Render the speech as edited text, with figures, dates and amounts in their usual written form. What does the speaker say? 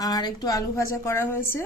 আর একটু আলু ভাজা করা হয়েছে।